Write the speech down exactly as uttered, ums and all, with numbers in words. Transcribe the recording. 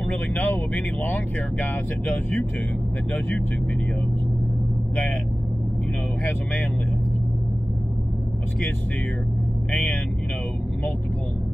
Really know of any lawn care guys that does YouTube, that does YouTube videos, that, you know, has a man lift, a skid steer, and, you know, multiple.